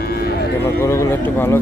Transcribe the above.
আমরা গরুগুলো একটু ভালো।